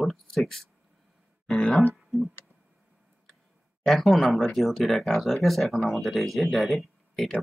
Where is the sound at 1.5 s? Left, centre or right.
Centre.